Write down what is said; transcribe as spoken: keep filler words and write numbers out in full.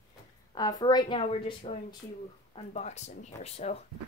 Uh, for right now, we're just going to unbox them here. So.